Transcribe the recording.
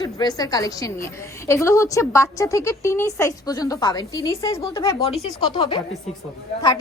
ড্রেসের কালেকশন নিয়ে। এগুলো হচ্ছে বাচ্চা থেকে টিনেজ সাইজ পর্যন্ত পাবেন। টিনেজ সাইজ বলতে ভাই বডি সাইজ কত হবে? 36 হবে।